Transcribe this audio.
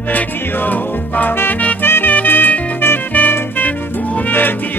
Begi opa. Ubegi.